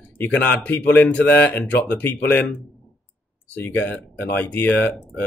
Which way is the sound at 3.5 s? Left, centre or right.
Centre.